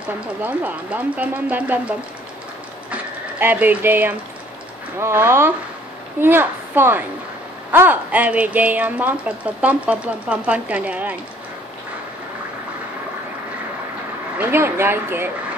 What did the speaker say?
Bum bum bum bum bum bum bum bum bum. Every day I'm. Aw, not fun. Oh, every day I'm bum bum bum bum bum bum bum bum bum. I don't like it.